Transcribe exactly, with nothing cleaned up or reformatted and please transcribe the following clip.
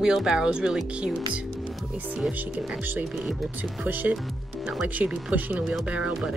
Wheelbarrow is really cute. Let me see if she can actually be able to push it. Not like she'd be pushing a wheelbarrow, but